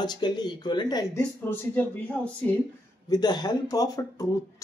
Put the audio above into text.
Logically equivalent, and this procedure we have seen with the help of a truth.